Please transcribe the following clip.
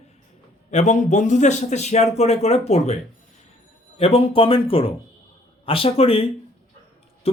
এবং বন্ধুদের সাথে শেয়ার করে করে পড়বে এবং কমেন্ট করো। আশা করি।